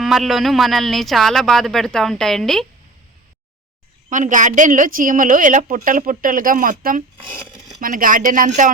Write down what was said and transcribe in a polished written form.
సమ్మర్లోనూ మనల్ని చాలా బాధ పెడతా ఉంటాయండి. మన గార్డెన్లో చీమలు ఇలా పుట్టలు పుట్టలుగా మొత్తం మన గార్డెన్ అంతా.